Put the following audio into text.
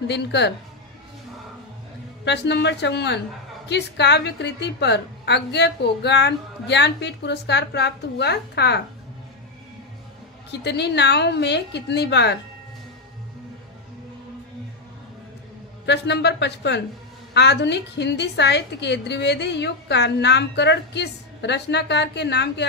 दिनकर। प्रश्न नंबर 54, किस काव्य कृति पर अज्ञेय को ज्ञानपीठ पुरस्कार प्राप्त हुआ था? कितनी नाव में कितनी बार। प्रश्न नंबर 55, आधुनिक हिंदी साहित्य के द्विवेदी युग का नामकरण किस रचनाकार के नाम के